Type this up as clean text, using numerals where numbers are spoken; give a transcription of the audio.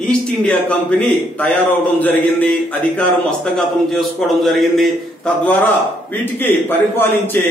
East India company తయారవడం జరిగింది, అధికారం హస్తగతం చేసుకోవడం జరిగింది. తద్వారా వీటికి పరిపాలించే